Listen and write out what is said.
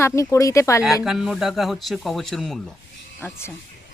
আপনি করে দিতে পারলেন। 51 টাকা হচ্ছে কবচের মূল্য। আচ্ছা।